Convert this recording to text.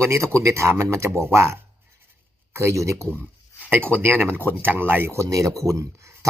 คนนี้ถ้าคุณไปถามมันจะบอกว่า เคยอยู่ในกลุ่มไอ้คนนี้เนี่ยมันคนจังไรคนเนรคุณถ้า